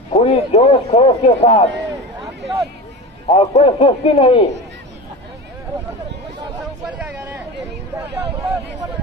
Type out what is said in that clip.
पूरी जोश खरोश के साथ और कोई सुस्ती नहीं।